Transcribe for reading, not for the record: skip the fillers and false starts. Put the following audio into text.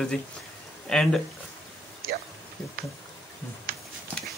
And Yeah.